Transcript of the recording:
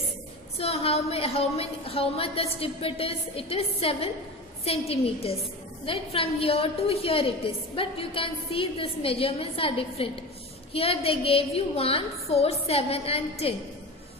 So how much the strip it is? It is 7 centimeters. Right, from here to here it is. But you can see these measurements are different. Here they gave you 1, 4, 7 and 10.